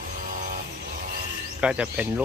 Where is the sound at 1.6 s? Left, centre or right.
Centre.